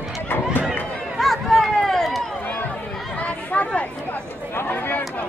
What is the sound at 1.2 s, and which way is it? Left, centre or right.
Run, centre.